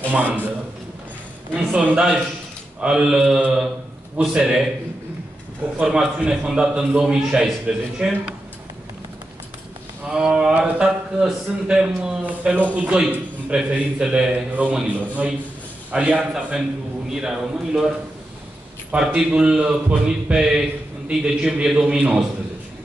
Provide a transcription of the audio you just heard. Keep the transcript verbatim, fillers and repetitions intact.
Comandă. Un sondaj al U S R, o formațiune fondată în două mii șaisprezece, a arătat că suntem pe locul doi în preferințele românilor. Noi, Alianța pentru Unirea Românilor, partidul pornit pe întâi decembrie două mii nouăsprezece.